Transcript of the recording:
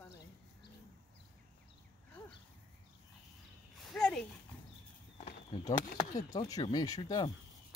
Funny. Ready. Don't shoot me, shoot them.